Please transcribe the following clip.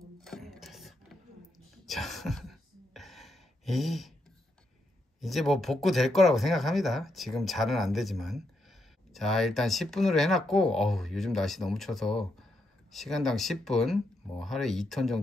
됐어. 자, 이제 뭐 복구 될 거라고 생각합니다. 지금 잘은 안 되지만. 자, 일단 10분으로 해놨고, 어우, 요즘 날씨 너무 추워서 시간당 10분, 뭐 하루에 2톤 정도.